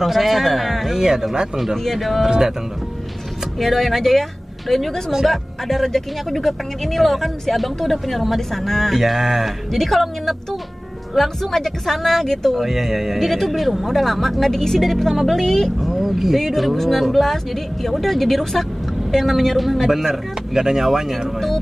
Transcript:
Orang Serang. Iya dong, datang dong. Iya dong. Harus datang dong. Ya doain aja ya. Doain juga semoga ada rezekinya. Aku juga pengen ini loh, kan si abang tuh udah punya rumah di sana. Iya. Jadi kalau nginep tuh langsung aja ke sana gitu. Oh iya. Jadi dia tuh beli rumah udah lama nggak diisi dari pertama beli. Oh gitu. Dari 2019. Jadi ya udah jadi rusak. Yang namanya rumah nggak diisi kan. Bener, nggak ada nyawanya rumahnya.